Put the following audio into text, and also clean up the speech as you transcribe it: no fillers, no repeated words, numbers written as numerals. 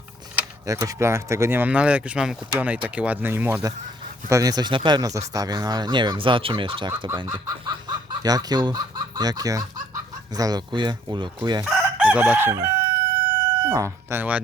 Jakoś w planach tego nie mam, no ale jak już mam kupione i takie ładne i młode, to pewnie coś na pewno zostawię, no ale nie wiem, zobaczymy jeszcze, jak to będzie. Jakie zalokuję, ulokuję, zobaczymy. No, ten ładnie.